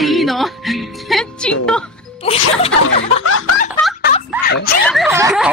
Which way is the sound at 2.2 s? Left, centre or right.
Left.